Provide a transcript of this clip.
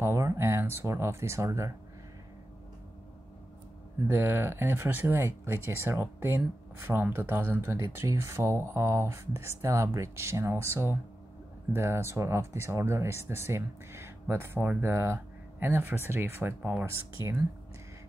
Power and Sword of Disorder. The anniversary Light Chaser obtained from 2023 Vow of the Stella Bridge, and also the Sword of Disorder is the same. But for the anniversary Void Power skin,